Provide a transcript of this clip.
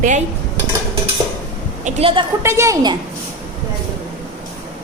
એટલે તો ખૂટે જાય ને.